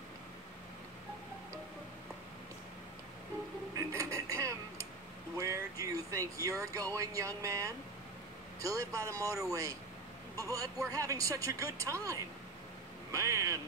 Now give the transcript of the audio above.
Where do you think you're going, young man? To live by the motorway. But we're having such a good time. Man.